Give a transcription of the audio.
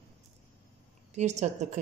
Bir tatlı